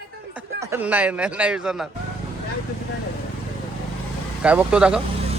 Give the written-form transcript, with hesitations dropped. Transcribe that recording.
नाही नाही नाही विसरणार. काय बघतो दाखव.